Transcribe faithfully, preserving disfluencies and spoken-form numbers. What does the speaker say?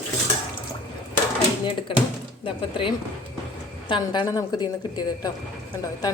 അരിഞ്ഞെടുക്കണം. ഇതപ്പോൾ ഇത്രയും തണ്ടാണ് നമുക്ക് ഇതിൽ നിന്ന് കിട്ടിയത് കേട്ടോ. കണ്ടോ?